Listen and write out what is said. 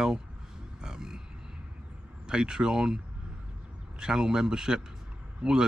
Patreon, channel membership, all